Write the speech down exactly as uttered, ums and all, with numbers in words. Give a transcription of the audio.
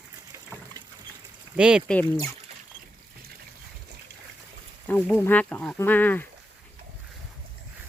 เด้เต็มเลย น้องบูมฮักก็ออกมา